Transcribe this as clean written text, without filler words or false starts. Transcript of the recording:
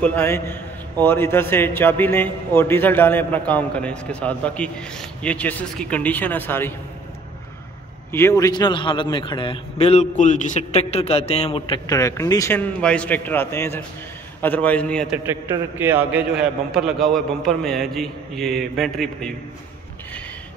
आएँ और इधर से चाबी लें और डीजल डालें, अपना काम करें इसके साथ। बाकी ये चेसिस की कंडीशन है सारी, ये ओरिजिनल हालत में खड़ा है बिल्कुल, जिसे ट्रैक्टर कहते हैं वो ट्रैक्टर है। Condition wise tractor आते हैं इधर, अदरवाइज़ नहीं आते। ट्रैक्टर के आगे जो है बम्पर लगा हुआ है, बम्पर में है जी ये बैटरी पड़ी हुई।